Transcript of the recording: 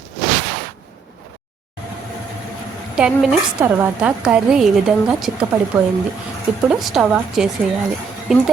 10 minutes తర్వాత curry ఈ విధంగా చిక్కపడిపోయింది. ఇప్పుడు స్టవ్ ఆఫ్ చేసేయాలి. ఇంతే.